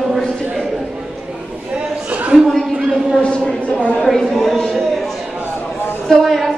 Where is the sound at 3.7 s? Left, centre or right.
Left.